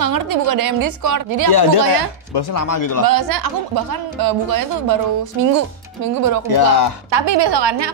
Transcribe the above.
Nggak ngerti buka DM Discord. Jadi aku bukanya Dia kayak balasnya lama gitu lah. Balasnya aku bahkan bukanya tuh baru seminggu. Seminggu baru aku buka. Tapi besokannya.